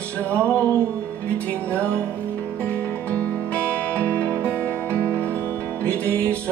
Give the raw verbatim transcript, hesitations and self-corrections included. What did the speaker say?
时候雨停了，雨滴。